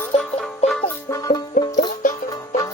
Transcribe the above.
(no speech)